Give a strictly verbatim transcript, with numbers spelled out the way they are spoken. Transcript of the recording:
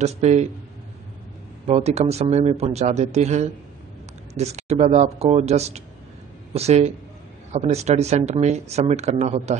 पे बहुत ही कम समय में पहुंचा देते हैं, जिसके बाद आपको जस्ट उसे अपने स्टडी सेंटर में सबमिट करना होता है।